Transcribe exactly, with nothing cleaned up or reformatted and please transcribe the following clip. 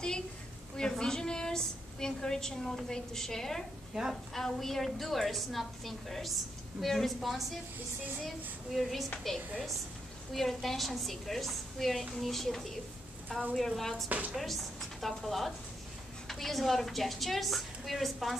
We are Uh-huh. visionaries. We encourage and motivate to share. Yep. Uh, we are doers, not thinkers. We are Mm-hmm. responsive, decisive. We are risk takers. We are attention seekers. We are initiative. Uh, we are loud speakers, talk a lot. We use a lot of gestures. We are responsive.